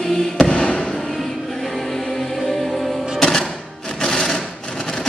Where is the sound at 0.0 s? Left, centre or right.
Centre.